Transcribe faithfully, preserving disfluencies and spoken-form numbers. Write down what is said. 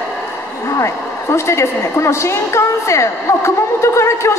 はい、そしてですね、この新幹線、まあ、熊本から来